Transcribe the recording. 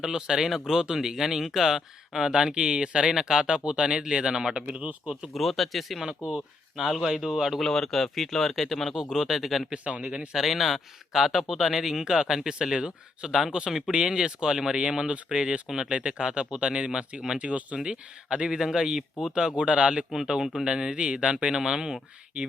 పంటలో సరైన గ్రోత్ ఉంది కానీ ఇంకా దానికి సరైన ఖాతా పూత అనేది లేదన్నమాట. మీరు చూసుకోవచ్చు, గ్రోత్ వచ్చేసి మనకు 4-5 అడుగుల వరకు, ఫీట్ల వరకు అయితే మనకు గ్రోత్ అయితే కనిపిస్తూ ఉంది. కానీ సరైన ఖాతా పూత అనేది ఇంకా కనిపిస్తలేదు. సో దానికోసం ఇప్పుడు ఏం చేసుకోవాలి, మరి ఏ మందులు స్ప్రే చేసుకున్నట్లయితే ఖాతా పూత అనేది మంచిగా వస్తుంది, అదేవిధంగా ఈ పూత కూడా రాలేకుండా ఉంటుంది అనేది దానిపైన మనము ఈ